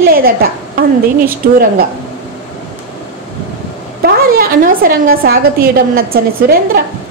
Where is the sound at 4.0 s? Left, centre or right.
Right.